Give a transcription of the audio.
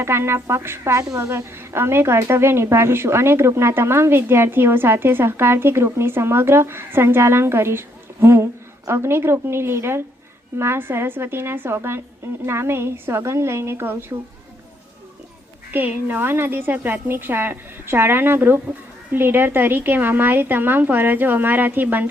પ્રકારના પક્ષપાત વગર અમે કર્તવ્ય નિભાવીશું અને ગ્રુપના તમામ વિદ્યાર્થીઓ સાથે સહકારથી ગ્રુપની સમગ્ર સંચાલન કરીશું. હું અગ્નિ ગ્રુપની લીડર મા સરસ્વતીના નામે સોગંદ લઈને કહું છું કે નવા નાદીસર પ્રાથમિક શાળાના ગ્રુપ લીડર તરીકે અમારી તમામ ફરજો અમારાથી બનતા.